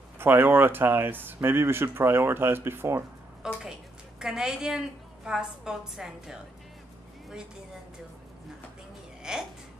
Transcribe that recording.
Prioritize. Maybe we should prioritize before. Okay. Canadian Passport Center. We didn't do nothing yet.